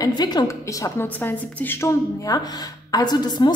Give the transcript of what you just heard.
Entwicklung. Ich habe nur 72 Stunden, ja. Also das muss